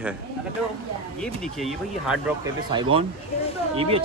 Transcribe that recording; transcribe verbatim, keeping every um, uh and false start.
है। अगर तो ये भी देखिए, ये भाई hard rock cafe Saigon, ये भी।